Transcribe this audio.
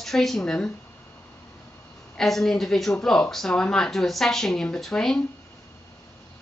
Treating them as an individual block. So I might do a sashing in between.